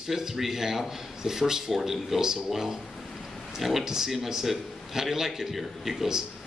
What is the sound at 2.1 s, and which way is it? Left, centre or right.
A man's voice, centre.